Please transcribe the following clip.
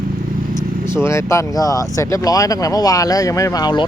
อีซูซุไททันก็เสร็จเรียบร้อยตั้งแต่เมื่อวานแล้วยังไม่ได้มาเอารถ